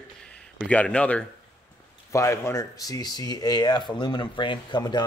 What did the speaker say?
We've got another 500 cc AF aluminum frame coming down.